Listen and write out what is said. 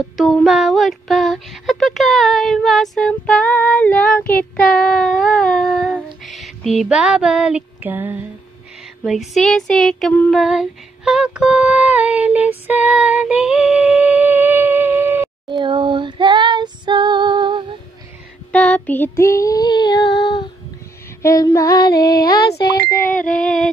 Tumawag pa at baka ay masampal lang kita. Di babalikan, magsisi ka man, ako ay lisanin. Corazón, tapidio, el male hace derecho.